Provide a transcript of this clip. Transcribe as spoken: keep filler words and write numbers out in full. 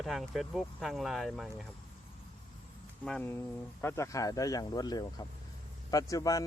ทาง Facebook ทางไลน์มาไงครับ มันก็จะขายได้อย่างรวดเร็วครับ ปัจจุบัน